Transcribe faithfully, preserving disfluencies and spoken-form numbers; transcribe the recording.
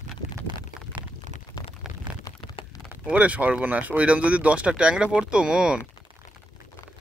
ওরে সর্বনাশ, ওইরকম যদি দশটা ট্যাংরা পড়তো মন।